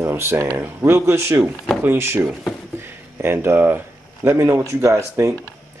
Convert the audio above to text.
You know what I'm saying? Real good shoe, clean shoe. And let me know what you guys think.